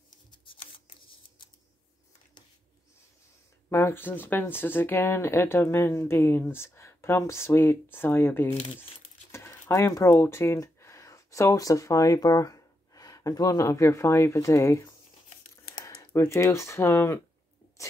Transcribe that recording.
Marks and Spencer's again, edamame beans, plump sweet soya beans. High in protein, source of fibre, and one of your 5 a day. Reduced from